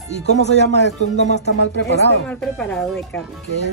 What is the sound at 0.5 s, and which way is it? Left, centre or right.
Speech, left.